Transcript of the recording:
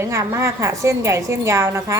งามมากค่ะ เส้นใหญ่เส้นยาวนะคะ